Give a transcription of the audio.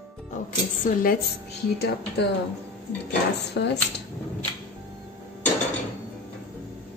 Okay, so let's heat up the gas first.